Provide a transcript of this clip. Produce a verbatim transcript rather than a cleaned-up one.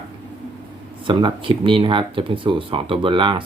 สำหรับคลิปนี้นะครับจะเป็นสูตร สอง ตัวบนล่าง